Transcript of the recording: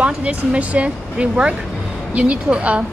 Want this machine rework, you need to